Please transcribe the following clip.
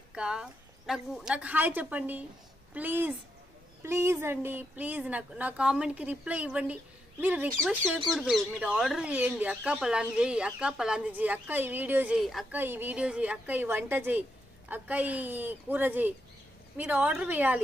అక్క నాకు హాయ్ చెప్పండి ప్లీజ్, ప్లీజ్ అండి, ప్లీజ్. నాకు నా కామెంట్కి రిప్లై ఇవ్వండి. మీరు రిక్వెస్ట్ చేయకూడదు, మీరు ఆర్డర్ చేయండి. అక్క పలాని చేయి, అక్క పలాంది చేయి, అక్క ఈ వీడియో చేయి, అక్క ఈ వీడియో చేయి, అక్క ఈ వంట చేయి, అక్క ఈ కూర చేయి, మీరు ఆర్డర్ వేయాలి.